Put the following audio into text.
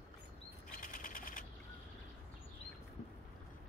(no speech)